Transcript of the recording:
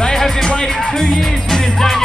They have been waiting 2 years for this.